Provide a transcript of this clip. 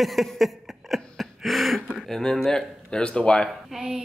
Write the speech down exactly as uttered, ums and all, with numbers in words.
And then there, there's the wife. Hey.